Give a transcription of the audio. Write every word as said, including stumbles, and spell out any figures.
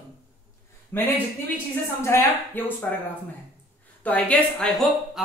मैंने जितनी भी चीजें समझाया ये उस पैराग्राफ में है। तो I guess I hope.